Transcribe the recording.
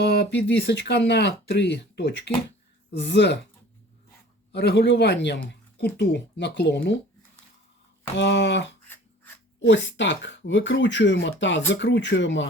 Підвісочка на три точки з регулюванням куту наклону. Ось так викручуємо та закручуємо.